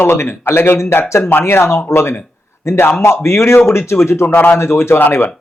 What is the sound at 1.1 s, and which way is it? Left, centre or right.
Speech, left.